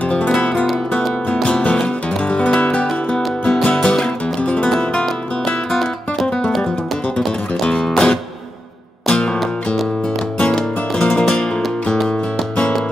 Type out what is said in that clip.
(no speech)